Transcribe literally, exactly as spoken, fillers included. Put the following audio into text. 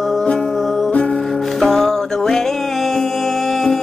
For the wedding.